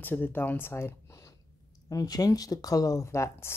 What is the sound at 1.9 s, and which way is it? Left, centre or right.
Speech, left.